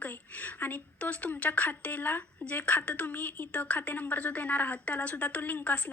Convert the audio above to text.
आहे आणि तोच तुमच्या खातेला, जे खातं तुम्ही इथं खाते नंबर जो देणार आहात त्यालासुद्धा तो लिंक असला.